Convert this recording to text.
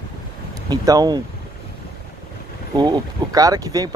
Então, o cara que vem